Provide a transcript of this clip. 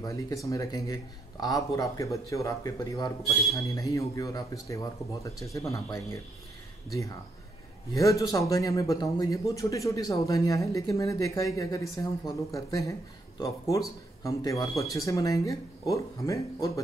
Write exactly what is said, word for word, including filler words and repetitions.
दिवाली के समय रखेंगे तो आप और आपके बच्चे और आपके परिवार को परेशानी नहीं होगी और आप इस त्यौहार को बहुत अच्छे से मना पाएंगे। जी हाँ, यह जो सावधानियां मैं बताऊंगा यह बहुत छोटी छोटी सावधानियां हैं, लेकिन मैंने देखा है कि अगर इसे हम फॉलो करते हैं तो ऑफकोर्स हम त्यौहार को अच्छे से मनाएंगे और हमें और।